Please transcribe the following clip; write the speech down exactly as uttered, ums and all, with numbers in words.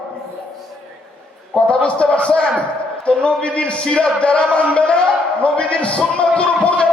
কথা বুঝতে পারছেন তো? নবীদের সিরাত যারা মানবে না, নবীদের সুন্নতের উপর।